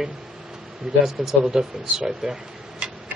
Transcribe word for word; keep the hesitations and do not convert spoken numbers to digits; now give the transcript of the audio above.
You guys can tell the difference right there.